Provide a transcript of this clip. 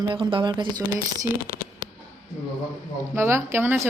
আমরা এখন বাবার কাছে চলে এসেছি। বাবা কেমন আছো?